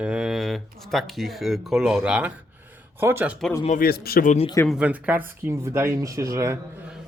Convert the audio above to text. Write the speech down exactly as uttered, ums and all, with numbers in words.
W takich kolorach. Chociaż po rozmowie z przewodnikiem wędkarskim wydaje mi się, że